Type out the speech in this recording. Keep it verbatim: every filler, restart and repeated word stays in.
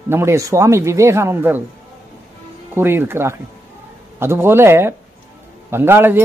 நம்முடைய சுவாமி விவேகானந்தர் கூறியிருக்கிறார்கள். அதுபோல வங்காளதேச.